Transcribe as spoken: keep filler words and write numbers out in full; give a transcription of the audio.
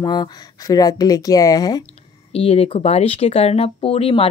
घुमा फिरा के लेके आया है। ये देखो बारिश के कारण ना पूरी मार्केट।